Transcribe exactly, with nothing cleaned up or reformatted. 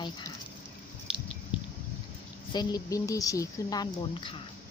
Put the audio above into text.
ค่ะ เส้นริบบิ้นที่ชี้ขึ้นด้านบนค่ะ